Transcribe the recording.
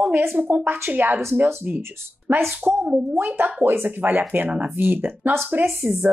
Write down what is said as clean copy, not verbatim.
ou mesmo compartilhar os meus vídeos. Mas como muita coisa que vale a pena na vida, nós precisamos